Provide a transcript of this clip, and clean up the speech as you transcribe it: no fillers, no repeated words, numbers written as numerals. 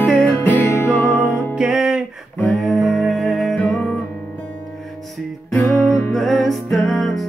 Te digo que muero si tú no estás.